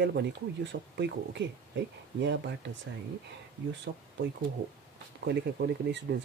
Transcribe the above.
भनेको यो सबैको हो के है, यहाँबाट चाहिँ यो सबैको हो। कहिलेकाहीँ कुनै कुनै स्टुडेन्ट्स।